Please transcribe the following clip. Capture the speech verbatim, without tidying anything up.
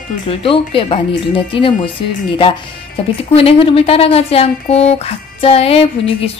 불들도 꽤 많이 눈에 띄는 모습입니다. 자, 비트코인의 흐름을 따라가지 않고 각자의 분위기.